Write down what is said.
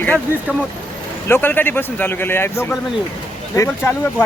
10-20 कम होता. लोकल कधीपासून चालू केलं? लोकल में नहीं होता, लोकल चालू है.